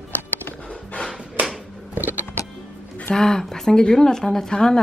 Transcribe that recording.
За, бас ингээд ер нь бол дандаа цагаанаар.